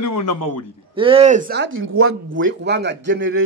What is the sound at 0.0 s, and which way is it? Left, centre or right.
Speech, left.